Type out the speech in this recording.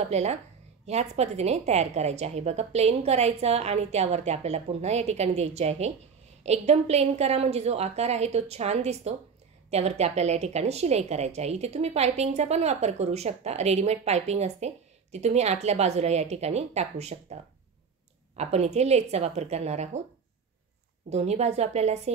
आपल्याला ह्याच पद्धतीने तयार करायचे आहे. बघा, प्लेन करायचं आणि त्यावरती आपल्याला पुन्हा या ठिकाणी द्यायचे आहे. एकदम प्लेन करा म्हणजे जो आकार आहे तो छान दिसतो. त्यावरती आपल्याला या ठिकाणी शिलाई करायची आहे. इथे तुम्ही पायपिंगचा पण वापर करू शकता. रेडीमेड पायपिंग असते ती तुम्ही आतल्या बाजूला या ठिकाणी टाकू शकता. आपण इथे लेसचा वापर करणार आहोत. दोन्ही बाजू आपल्याला सेम.